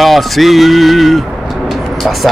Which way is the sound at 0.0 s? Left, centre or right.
Centre.